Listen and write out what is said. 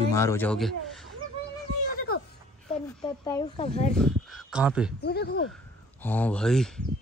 बीमार हो जाओगे। का घर कहाँ पे? वो देखो। हाँ भाई।